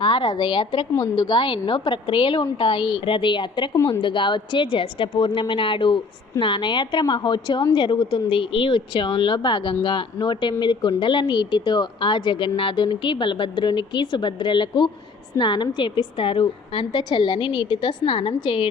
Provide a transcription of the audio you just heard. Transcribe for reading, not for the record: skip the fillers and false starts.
ఆ రథయాత్రకు ముందుగా ఎన్నో ప్రక్రియలు ఉంటాయి. రథయాత్రకు ముందుగా వచ్చే జ్యేష్ఠ పూర్ణిమ నాడు స్నానయాత్ర మహోత్సవం జరుగుతుంది. ఈ ఉత్సవంలో భాగంగా 108 కుండల నీటితో ఆ జగన్నాథునికి, బలభద్రునికి, సుభద్రలకు స్నానం చేపిస్తారు. అంత చల్లని నీటితో స్నానం చేయడం.